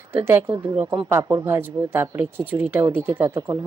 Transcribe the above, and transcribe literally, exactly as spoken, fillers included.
তো দেখো দুরকম পাঁপড় ভাজবো, তারপরে খিচুড়িটা ওদিকে ততক্ষণ।